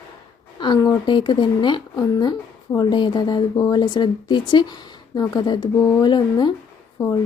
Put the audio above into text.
അങ്ങോട്ടേക്ക് തന്നെ ഒന്ന് ഫോൾഡ് ചെയ്തത് അതുപോലെ ശ്രദ്ധിച്ച് നോക്കാതെ അതുപോലെ ഒന്ന് ഫോൾഡ്.